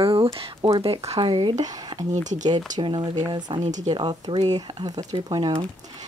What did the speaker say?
Orbit card. I need to get to an Olivia's. I need to get all three of a 3.0.